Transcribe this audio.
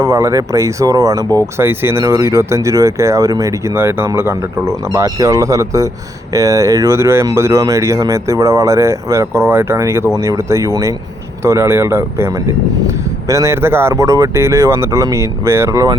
വളരെ പ്രൈസ് കുറവാണ്. Box ice ചെയ്യുന്നതിന് വെറും 25 രൂപയൊക്കെ അവർ മേടിക്കുന്നതായിട്ട് നമ്മൾ കണ്ടിട്ടുള്ളൂ. ബാക്കിയുള്ള സ്ഥലത്ത് 70 രൂപ 80 രൂപ മേടിക്കുന്ന സമയത്ത് ഇവിടെ വളരെ വിലക്കുറവായിട്ടാണ് എനിക്ക് തോന്നിയത് ഇവിടുത്തെ യൂണിയൻ തൊഴിലാളികളുടെ പേയ്മെൻറ്റ്. പിന്നെ നേരത്തെ കാർഡ്ബോർഡ് പെട്ടിയിൽ വന്നിട്ടുള്ള മീൻ വേറുള്ള.